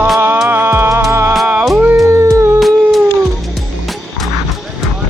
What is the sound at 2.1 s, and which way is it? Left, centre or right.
Cat, right.